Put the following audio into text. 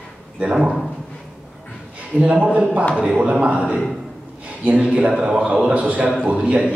Del amor. En el amor del padre o la madre, y en el que la trabajadora social podría